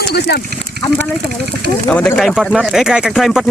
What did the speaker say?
আমাদের crime partner, এই crime partner.